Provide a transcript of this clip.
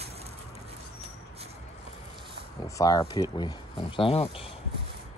Little fire pit we comes out.